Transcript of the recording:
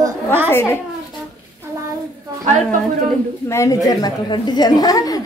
Manager ನಕಲು ರಡ್ಡು ಜನ.